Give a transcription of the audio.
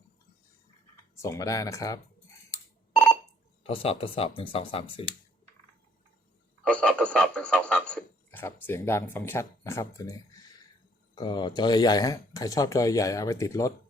ส่งมาได้นะครับ ทดสอบทดสอบหนึ่งสองสามสี่ ทดสอบทดสอบหนึ่งสองสามสี่ นะครับ เสียงดังฟังชัดนะครับตัวนี้ ก็จอใหญ่ๆฮะ ใครชอบจอใหญ่ๆเอาไปติดรถ